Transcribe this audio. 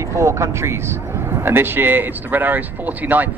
Four countries, and this year it's the Red Arrows' 49th.